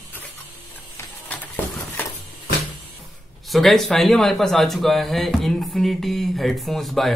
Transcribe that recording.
So guys finally हमारे पास आ चुका है infinity headphones bye.